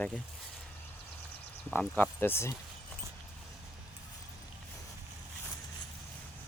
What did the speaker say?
ধান কাটতেছে।